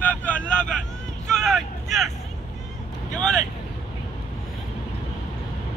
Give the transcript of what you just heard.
I love it. Shooting! Yes! Get ready!